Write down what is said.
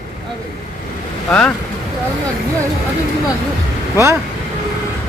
Ha? Ma?